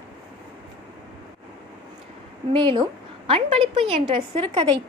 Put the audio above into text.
மேலும் அன்பளிப்பு என்ற சிறுகதை.